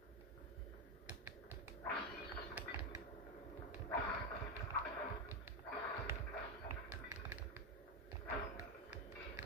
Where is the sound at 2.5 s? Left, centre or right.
Centre.